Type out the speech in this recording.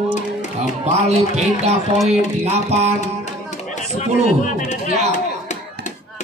Kembali pindah poin 8-10 ya.